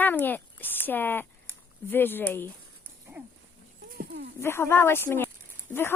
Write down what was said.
Mnie się wyżyj. Wychowałeś mnie.